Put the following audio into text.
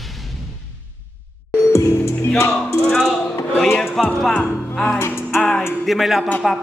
Yo, yo. Oye, papá, ay, ay, dímela, papá.